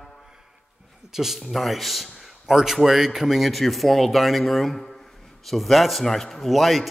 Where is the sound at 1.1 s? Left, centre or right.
Centre.